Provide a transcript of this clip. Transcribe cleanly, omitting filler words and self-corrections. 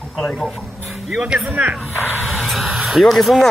ここから行こう。言い訳すんな。言い訳すんな。